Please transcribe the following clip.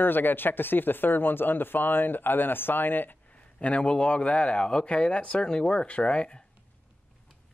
I got to check to see if the third one's undefined. I then assign it, and then we'll log that out. Okay, that certainly works, right?